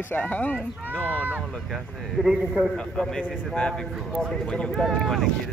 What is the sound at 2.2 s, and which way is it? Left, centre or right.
Speech, centre.